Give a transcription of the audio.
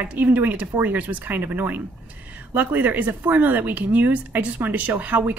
Even doing it to 4 years was kind of annoying. Luckily, there is a formula that we can use. I just wanted to show how we